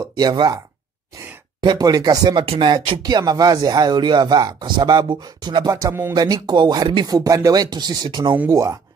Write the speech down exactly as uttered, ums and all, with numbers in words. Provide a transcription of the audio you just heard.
Yavaa. Pepo likasema, tunayachukia mavazi hayo uliyoyavaa kwa sababu tunapata muunganiko wa uharibifu upande wetu sisi tunaungua.